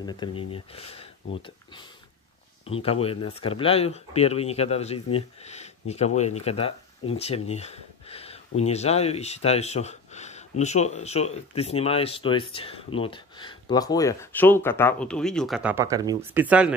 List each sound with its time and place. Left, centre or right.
0.0 s speech: centre
2.6 s speech: centre